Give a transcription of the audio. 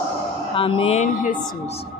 Amén, Jesús.